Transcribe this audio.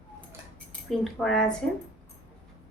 Print করা আছে।